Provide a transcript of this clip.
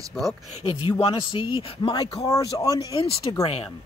Facebook, if you want to see my cars on Instagram.